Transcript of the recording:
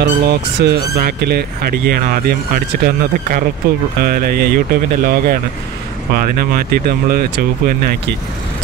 Vlogs ബാക്കിൽ അടിക്കുകയാണ്. ആദ്യം അടിച്ചിട്ട് വന്നത് കറുപ്പ് യൂട്യൂബിന്റെ ലോഗോയാണ്. അപ്പോൾ അതിനെ മാറ്റിയിട്ട് നമ്മൾ ചുവപ്പ് തന്നെ ആക്കി.